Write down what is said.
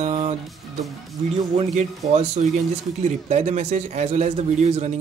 The video won't get paused, so you can just quickly reply the message as well as the video is running.